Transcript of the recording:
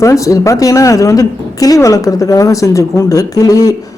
Friends, இது பார்த்தீங்கன்னா இது வந்து கிளி வளர்க்குறதுக்காக செஞ்ச கூண்டு. கிளி,